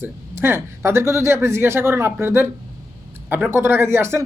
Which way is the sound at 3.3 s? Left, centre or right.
Right.